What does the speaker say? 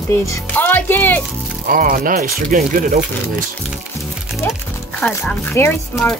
These. Oh, I did it! Oh, nice. You're getting good at opening these. Yep, because I'm very smart.